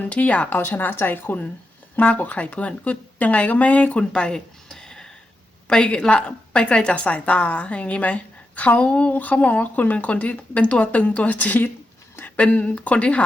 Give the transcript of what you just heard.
ที่อยากเอาชนะใจคุณมากกว่าใครเพื่อนคือยังไงก็ไม่ให้คุณไปไกลจากสายตาอย่างนี้ไหมเขามองว่าคุณเป็นคนที่เป็นตัวตึงตัวจี๊ด เป็นคนที่หา